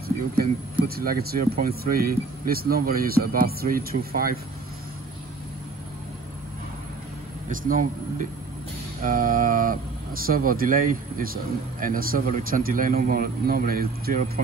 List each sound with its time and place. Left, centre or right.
0.4 s speech: right
7.4 s speech: right